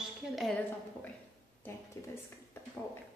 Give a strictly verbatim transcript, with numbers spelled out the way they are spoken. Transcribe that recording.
Acho que é da Tupperware. Tem aqui tá escrito Tupperware.